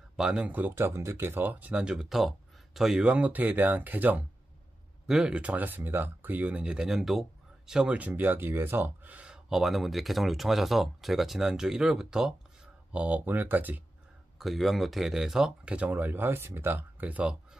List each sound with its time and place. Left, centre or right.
0.1 s speech: centre
3.1 s speech: centre
5.0 s speech: centre
5.4 s speech: right
8.0 s speech: right; by 12.4 s centre
12.9 s speech: centre
14.4 s speech: centre